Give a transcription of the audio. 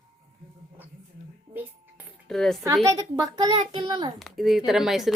Dress ರೀ. ಅಕ್ಕ, ಇದಕ್ಕೆ ಬಕ್ಕಲೇ ಹಾಕಿಲ್ಲಲ್ಲ. ಇದು ಈ ಥರ ಮೈಸೂರು.